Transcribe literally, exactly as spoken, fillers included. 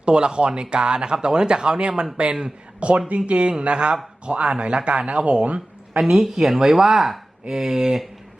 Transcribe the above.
ตัวละครในการ์ดนะครับ แต่ว่าเนื่องจากเขาเนี่ยมันเป็นคนจริง ๆนะครับ ขออ่านหน่อยละกันนะครับผม อันนี้เขียนไว้ว่าเออ